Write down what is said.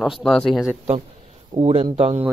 Nostaa siihen sitten uuden tangon.